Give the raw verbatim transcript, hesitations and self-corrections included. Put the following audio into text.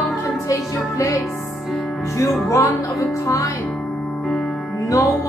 Can take your place. You're one of a kind. No.